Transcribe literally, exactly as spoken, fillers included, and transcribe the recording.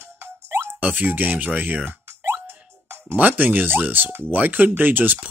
a few games right here. My thing is this: why couldn't they just